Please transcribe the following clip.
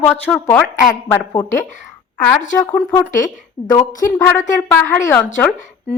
বছর পর একবার ফোটে, আর যখন ফোটে দক্ষিণ ভারতের পাহাড়ি অঞ্চল।